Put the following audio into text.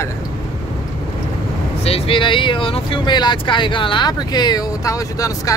Vocês viram aí, eu não filmei lá descarregando lá, porque eu tava ajudando os caras.